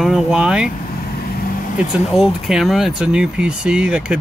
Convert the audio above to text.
Don't know why. It's an old camera. It's a new PC that could